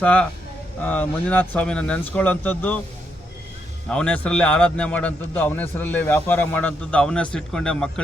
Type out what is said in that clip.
ಸಹ ಮಂಜುನಾಥ ಸ್ವಾಮಿನ ನೆನೆಸ್ಕೊಳ್ಳೋಂಥದ್ದು, ಅವನ ಹೆಸರಲ್ಲಿ ಆರಾಧನೆ ಮಾಡೋಂಥದ್ದು, ಅವನ ಹೆಸರಲ್ಲಿ ವ್ಯಾಪಾರ ಮಾಡೋಂಥದ್ದು, ಅವನ ಹೆಸರು ಇಟ್ಕೊಂಡೆ ಮಕ್ಕಳು.